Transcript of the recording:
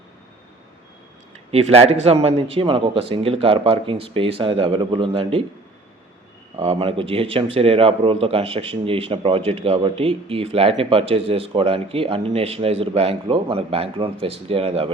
ఈ ఫ్లాట్కి సంబంధించి మనకు ఒక single car parking space అనేది అవైలబుల్ ఉందండి. మనకు జిహెచ్ఎంసీ రేరా అప్రూవల్తో కన్స్ట్రక్షన్ చేసిన ప్రాజెక్ట్ కాబట్టి ఈ ఫ్లాట్ని పర్చేస్ చేసుకోవడానికి అన్ని నేషనలైజ్డ్ బ్యాంక్లో మనకు bank loan facility అనేది.